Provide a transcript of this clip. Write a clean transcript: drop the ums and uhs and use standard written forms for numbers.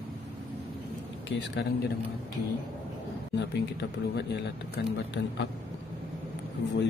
Okey, sekarang dia dah mati. Apa yang kita perlu buat ialah tekan button up volume.